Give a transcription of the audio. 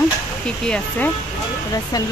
Ki ki ase? Ration.